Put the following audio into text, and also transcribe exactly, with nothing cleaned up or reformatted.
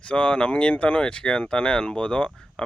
So ನಮಗಿಂತನೂ ಹೆಚ್ಚಿಗೆ ಅಂತಲೇ ಅನ್ಬೋದು.